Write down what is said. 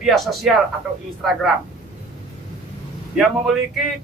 Media sosial atau Instagram yang memiliki.